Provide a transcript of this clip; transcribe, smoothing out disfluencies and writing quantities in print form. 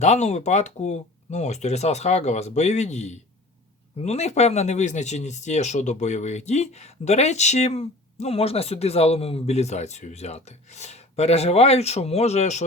В даному випадку, ну ось Турісас Хагалаз, бойові дії. Ну, у них певна невизначеність є щодо бойових дій. До речі, ну, можна сюди загалом і мобілізацію взяти. Переживають, що може щось.